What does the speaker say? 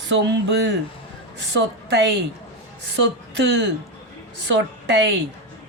சொம்பு, சொத்தை, சொத்து, சொட்டை.